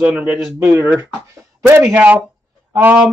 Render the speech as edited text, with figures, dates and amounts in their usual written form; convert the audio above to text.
under me. I just booted her. But anyhow,